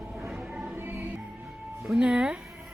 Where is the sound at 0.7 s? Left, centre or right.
Right.